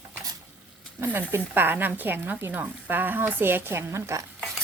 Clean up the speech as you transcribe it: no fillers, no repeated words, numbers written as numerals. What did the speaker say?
มันนั่นเป็นปลาน้ำแข็งเนาะพี่น้องปลาเฮาแช่แข็งมันก็